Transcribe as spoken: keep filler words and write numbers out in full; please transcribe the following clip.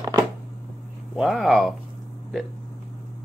Wow. That.